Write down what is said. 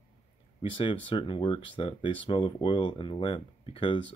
We say of certain works that they smell of oil and the lamp because